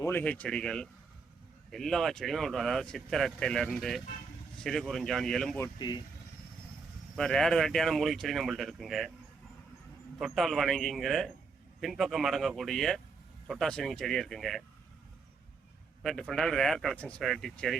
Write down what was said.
மூலிகை செடிகள் எல்லா செடியும் உண்டு. அதாவது சித்திரத்தையிலேருந்து சிறுகுறிஞ்சான், எலும்போட்டி, இப்போ ரேர் வெரைட்டியான மூலிகை செடி நம்மள்ட்ட இருக்குங்க. தொட்டால் வணங்கிங்கிற பின்பக்கம் அடங்கக்கூடிய தொட்டாசினிங்க செடி இருக்குங்க. இப்போ டிஃப்ரெண்டான rare collections variety செடி.